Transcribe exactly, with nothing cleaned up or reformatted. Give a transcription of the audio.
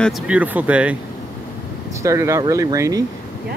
It's a beautiful day. It started out really rainy.